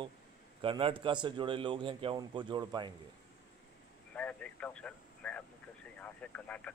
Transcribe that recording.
कर्नाटका से जुड़े लोग हैं, क्या उनको जोड़ पाएंगे? मैं देखता हूँ सर, मैं अपनी तरफ से यहाँ से कर्नाटक।